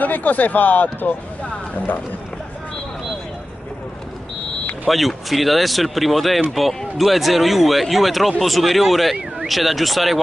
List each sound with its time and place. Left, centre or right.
0.0 s speech: left
4.8 s speech: centre